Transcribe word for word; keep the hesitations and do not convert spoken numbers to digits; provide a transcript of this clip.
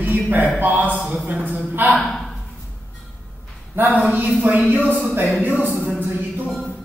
一百八十分之派，那么一分又是等于六十分之一度。